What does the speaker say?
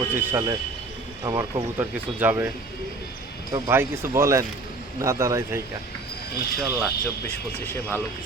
25 সালে আমার কবুতর কিছু যাবে। তো ভাই কিছু বলেন না দাঁড়াই থাইকা। ইনশাল্লাহ 24-25-এ ভালো।